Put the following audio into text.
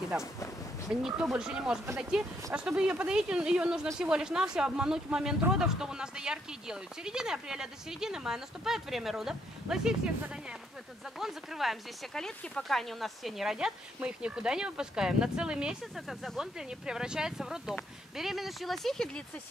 Да. Никто больше не может подойти. А чтобы ее подоить, ее нужно всего лишь навсего обмануть в момент родов, что у нас доярки делают. С середины апреля до середины мая наступает время родов. Лосей всех загоняем вот в этот загон, закрываем здесь все калитки, пока они у нас все не родят, мы их никуда не выпускаем. На целый месяц этот загон для них превращается в роддом. Беременность у лосихи длится